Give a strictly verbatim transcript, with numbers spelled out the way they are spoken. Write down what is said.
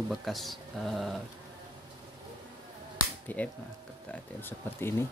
Bekas uh, A T M, nah, kertas A T M seperti ini.